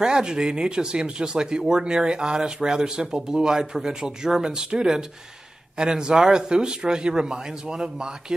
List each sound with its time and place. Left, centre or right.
0.0 s speech: centre